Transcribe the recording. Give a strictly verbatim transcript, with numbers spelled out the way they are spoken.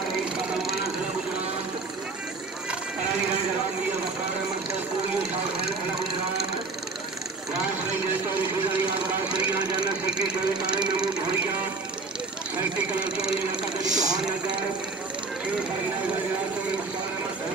General secretary Chaudhry Tariq Mahmood Dhoriya, secretary club Chaudhry Liaquat Ali Chauhan Nagar, chief organiser जनाब चौधरी मुख्तार अहमद।